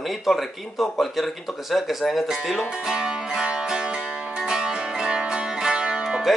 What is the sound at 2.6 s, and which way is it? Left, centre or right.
Music, centre.